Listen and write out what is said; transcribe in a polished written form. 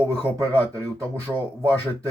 Операторів, тому що важити.